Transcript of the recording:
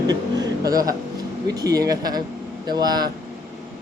ขอโทษครับ วิถีแห่งการทาง แต่ว่า